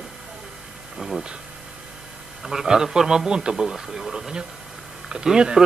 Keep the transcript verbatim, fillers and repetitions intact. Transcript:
Вот. А может быть, это форма бунта была своего рода, нет? Нет,